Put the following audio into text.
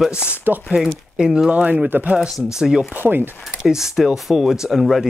but stopping in line with the person, so your point is still forwards and ready.